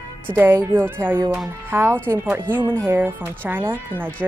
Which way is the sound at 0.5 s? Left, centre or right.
Right.